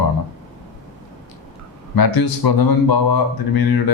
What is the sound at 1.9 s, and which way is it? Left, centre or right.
Speech, left.